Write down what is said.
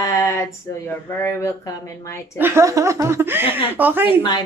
So you're very welcome in my tent. Okay. In my